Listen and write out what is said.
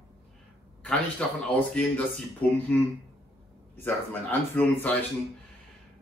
Kann ich davon ausgehen, dass die Pumpen, ich sage es mal in Anführungszeichen,